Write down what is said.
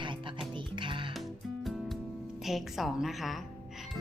ถ่ายปกติค่ะ Take 2นะคะ